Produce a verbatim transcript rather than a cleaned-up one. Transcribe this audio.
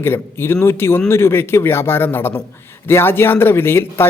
ഇരുന്നൂറ്റി ഒന്ന് രൂപയ്ക്ക് വ്യാപാരം നടന്നു. രാജ്യാന്തര വിലയിൽ.